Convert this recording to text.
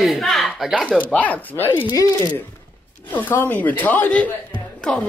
I got the box right here. You don't call me retarded. Call me.